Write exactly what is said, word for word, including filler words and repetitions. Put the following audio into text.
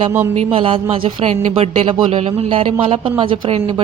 Mummy, मला आज माझ्या फ्रेंडने बड्डेला बोलवलं. म्हणलं, अरे, मला पण माझ्या फ्रेंडने.